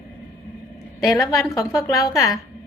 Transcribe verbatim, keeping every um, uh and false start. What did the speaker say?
แต่ละวันของพวกเราค่ะ